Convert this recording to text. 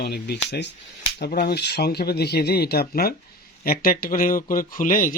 অনেক big size. তারপর আমি সংক্ষেপে দেখিয়ে দিই, এটা আপনার একটা একটা করে করে খুলে এই যে।